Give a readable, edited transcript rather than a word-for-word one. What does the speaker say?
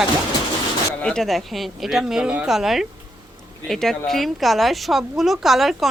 টাকা। এটা দেখেন, এটা মেরুন কালার, এটা ক্রিম কালার, সবগুলো কালার।